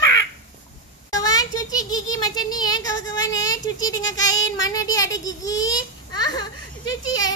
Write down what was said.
Kawan, cuci gigi macam ni eh, kawan-kawan eh. Cuci dengan kain. Mana dia ada gigi? Cuci.